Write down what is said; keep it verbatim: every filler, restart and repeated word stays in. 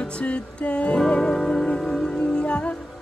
Today.